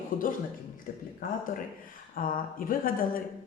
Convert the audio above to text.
Художники-мультиплікатори, і вигадали.